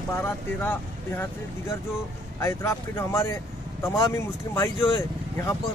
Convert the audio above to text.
12, 13 यहाँ से दीगर जो एतराफ़ के जो हमारे तमाम ही मुस्लिम भाई जो है यहाँ पर।